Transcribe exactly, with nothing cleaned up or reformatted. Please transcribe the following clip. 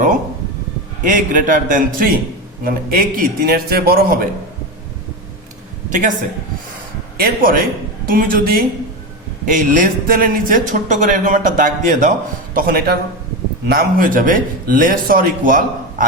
A greater than three, মানে এ কি তিনের চেয়ে বড় হবে, ঠিক আছে? এরপরে তুমি যদি এই লেস দেনের নিচে ছোট্ট করে এরকম একটা দাগ দিয়ে দাও, তখন এটার নাম হয়ে যাবে less or equal.